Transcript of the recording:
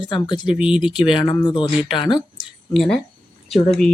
നമുക്ക് ഇച്ചിരി വീതിക്ക് വേണം എന്ന് തോന്നിയിട്ടാണ് ഇങ്ങനെ ഇച്ചിരി.